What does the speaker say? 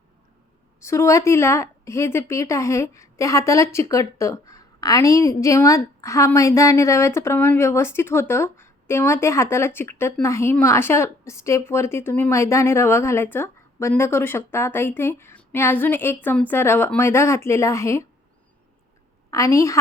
सुरुवातीला हे जे पीठ आहे ते हाताला चिकटतं आणि जेव्हा हा मैदा आणि रव्याचं प्रमाण व्यवस्थित होतं तेव्हा ते हाताला चिकटत नाही. मग अशा स्टेपवरती तुम्ही मैदा आणि रवा घालायचं बंद करू शकता. आता इथे मी अजून एक चमचा मैदा घातलेला आहे आणि हा.